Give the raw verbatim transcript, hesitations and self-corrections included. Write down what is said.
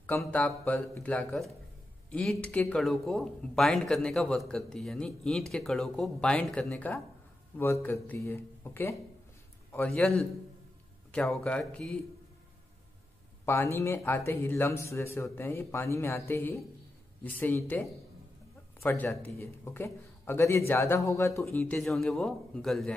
कम ताप पर पिघलाकर ईंट के कणों को बाइंड करने का वर्क करती है, यानी ईंट के कणों को बाइंड करने का वर्क करती है। ओके, और यह क्या होगा कि पानी में आते ही लम्स जैसे होते हैं, ये पानी में आते ही जिससे ईंटें फट जाती है। ओके, अगर ये ज़्यादा होगा तो ईंटें जो होंगे वो गल जाएंगे।